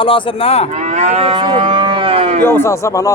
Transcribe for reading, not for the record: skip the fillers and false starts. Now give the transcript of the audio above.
ভালো আছেন না? কি অবস্থা আছে? ভালো।